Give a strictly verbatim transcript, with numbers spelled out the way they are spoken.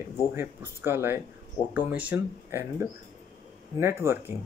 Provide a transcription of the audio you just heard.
वो है पुस्तकालय, automation and networking.